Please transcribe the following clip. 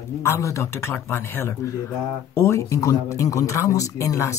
Habla Dr. Clark Van Heller. Hoy encontramos en las